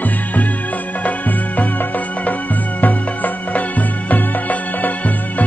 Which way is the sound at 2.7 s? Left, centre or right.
Left.